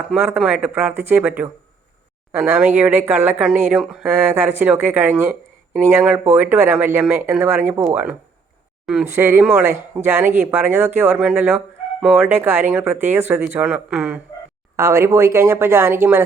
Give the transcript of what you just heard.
ആത്മാർത്ഥമായിട്ട് പ്രാർത്ഥിച്ചേ പറ്റൂ. അനാമികയുടെ കള്ളക്കണ്ണീരും കരച്ചിലൊക്കെ കഴിഞ്ഞ് ഇനി ഞങ്ങൾ പോയിട്ട് വരാം വല്യമ്മേ എന്ന് പറഞ്ഞ് പോവാണ്. ശരി മോളെ. ജാനകി പറഞ്ഞതൊക്കെ ഓർമ്മയുണ്ടല്ലോ. മോളുടെ കാര്യങ്ങൾ പ്രത്യേകം ശ്രദ്ധിച്ചോണം. അവർ പോയി കഴിഞ്ഞപ്പോൾ ജാനകി.